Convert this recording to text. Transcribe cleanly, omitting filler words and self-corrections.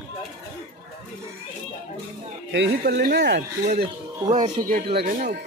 यही पर लेना यार, वो एक गेट लगे ना।